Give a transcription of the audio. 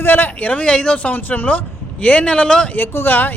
2025వ సంవత్సరంలో ఏ నెలలో ఎక్కువగా